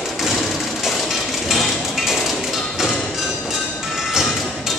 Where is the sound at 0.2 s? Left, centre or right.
Centre.